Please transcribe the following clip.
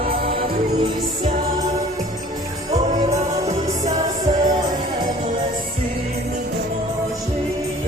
Радуйся, ой, радуйся, земле, син Божий.